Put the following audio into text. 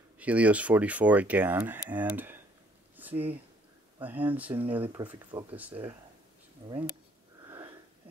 Helios 44 again, and see, my hand's in nearly perfect focus there. Ring.